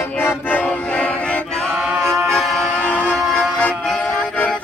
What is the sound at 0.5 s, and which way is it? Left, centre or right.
Music, left.